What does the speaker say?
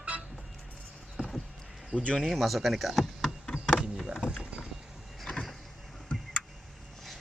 Hujung ni masukkan dekat sini juga.